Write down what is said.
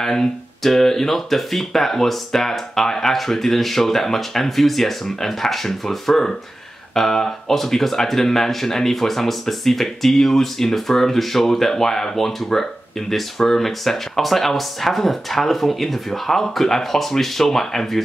And the feedback was that I actually didn't show that much enthusiasm and passion for the firm. Also because I didn't mention any, for example, specific deals in the firm to show that why I want to work in this firm, etc. I was like, I was having a telephone interview. How could I possibly show my